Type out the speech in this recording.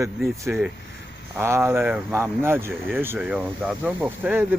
Średnicy, ale mam nadzieję, że ją dadzą, bo wtedy